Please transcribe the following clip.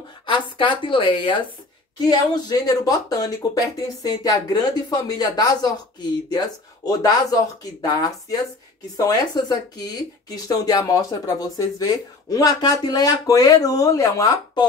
As Cattleyas, que é um gênero botânico pertencente à grande família das orquídeas ou das orquidáceas, que são essas aqui, que estão de amostra para vocês verem. Uma Cattleya coerulea, uma